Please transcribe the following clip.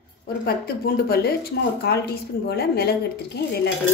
ஒரு 10 பூண்டு பல், சும்மா ஒரு 1/4 டீஸ்பூன் போல் மிளகு எடுத்திருக்கேன். இது எல்லாத்தையுமே.